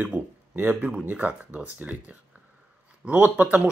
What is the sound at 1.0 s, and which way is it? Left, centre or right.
Speech, right.